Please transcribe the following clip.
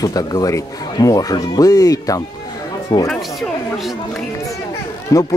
Так говорить. Может быть, там. Вот. Там все может быть. Ну,